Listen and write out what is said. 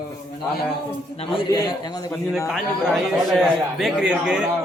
நம்ம வந்து எங்க வந்து இந்த காஞ்சிபுரம் ஹைவேல பேக்கரி இருக்கு.